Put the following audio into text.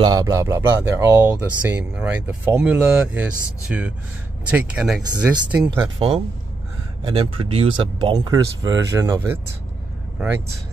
Blah, blah, blah, blah. They're all the same, right? The formula is to take an existing platform and then produce a bonkers version of it, right?